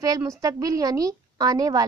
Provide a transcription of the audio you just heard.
Fail मुस्तकबिल यानी आने वाला।